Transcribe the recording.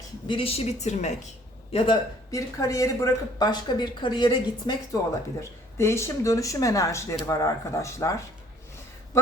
Bir işi bitirmek ya da bir kariyeri bırakıp başka bir kariyere gitmek de olabilir. Değişim dönüşüm enerjileri var arkadaşlar.